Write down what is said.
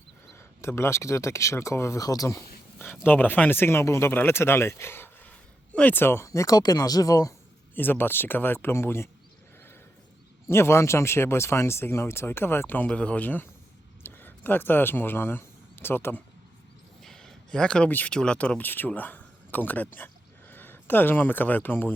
Te blaszki tutaj takie szelkowe wychodzą. Dobra, fajny sygnał był, dobra, lecę dalej. No i co? Nie kopię na żywo i zobaczcie, kawałek plombuni. Nie włączam się, bo jest fajny sygnał i co? I kawałek plomby wychodzi. Nie? Tak też można, nie? Co tam? Jak robić wciula, to robić wciula. Konkretnie. Także mamy kawałek plombuni.